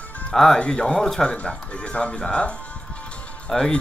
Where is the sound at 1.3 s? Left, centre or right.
Left.